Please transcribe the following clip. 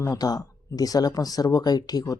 होता. दिसायला पण सर्व काही ठीक होतं.